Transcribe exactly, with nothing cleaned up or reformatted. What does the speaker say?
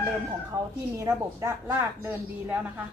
เดิมของเขาที่มีระบบรากเดินดีแล้วนะคะ